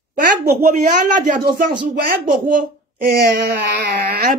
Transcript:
Wa gbe okhuo, vbe iran ladian do zanzu, wa gbe okhuo.